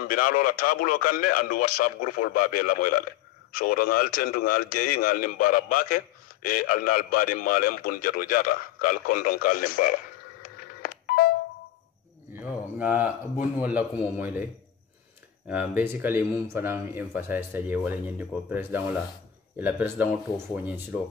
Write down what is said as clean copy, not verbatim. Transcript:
M bi naa loo la taabuloo kaŋ ne, anduŋ WhatsApp groupolu be a bee lamoyi la le. So woto ŋa ali tentu, ŋa ali jayi, ŋa ali niŋ baara baake, ali niŋ ali baadimmaa lem Bun Jato Jaata, ka ali kontoŋ, ka ali niŋ baara. Yoo, ŋa Bun wolu la kumoo moyi le. Basically, muŋ fanaŋ emphasize ta jee wo le ɲiŋ ti ko president la, i la president too fo ɲiŋ siloo.